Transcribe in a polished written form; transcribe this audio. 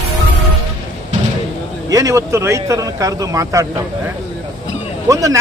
ಏನಿವತ್ತು ರೈತರನ್ನು ಕರೆದು ಮಾತಾಡ್ತಾವ್ರೆ, ಒಂದು.